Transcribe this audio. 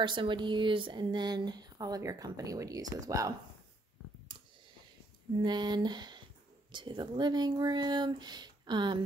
Person would use, and then all of your company would use as well. And then to the living room.